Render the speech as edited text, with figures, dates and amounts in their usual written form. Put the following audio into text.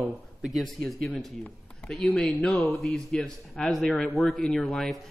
The gifts he has given to you, that you may know these gifts as they are at work in your life.